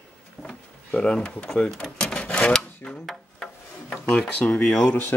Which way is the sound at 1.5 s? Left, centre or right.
Centre.